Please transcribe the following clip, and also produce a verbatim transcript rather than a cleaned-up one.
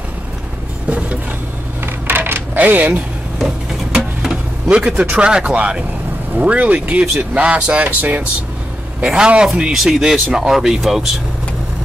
And look at the track lighting. Really gives it nice accents. And how often do you see this in an R V, folks?